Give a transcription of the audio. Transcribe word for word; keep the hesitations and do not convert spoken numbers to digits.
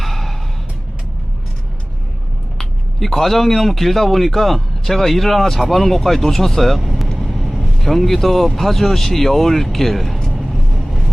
이 과정이 너무 길다 보니까 제가 일을 하나 잡아놓은 것까지 놓쳤어요. 경기도 파주시 여울길.